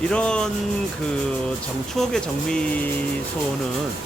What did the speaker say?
이런 그 추억의 정미소는.